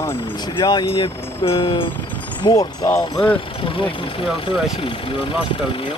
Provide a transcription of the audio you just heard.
Șidean e mort, da. Bă, cu jocul cu el tău așa, eu las pe al meu.